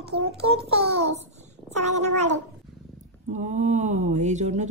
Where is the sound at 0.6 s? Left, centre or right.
Centre.